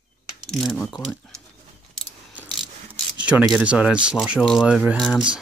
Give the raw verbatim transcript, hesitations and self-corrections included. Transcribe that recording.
No, not quite. Just trying to get it so I don't slosh all over her hands.